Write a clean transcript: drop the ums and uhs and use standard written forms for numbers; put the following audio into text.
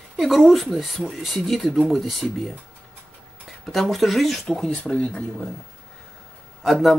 И грустно сидит и думает о себе. Потому что жизнь штука несправедливая. Одному.